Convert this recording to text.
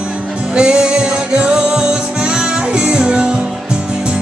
There goes my hero.